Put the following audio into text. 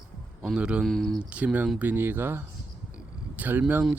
오늘은 김영빈이가 결명.